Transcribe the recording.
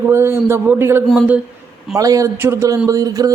இந்த போட்டிகளுக்கும் வந்து மழை அச்சுறுத்தல் என்பது இருக்கிறது.